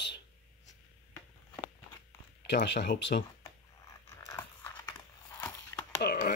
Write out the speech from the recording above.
Gosh, I hope so. All right.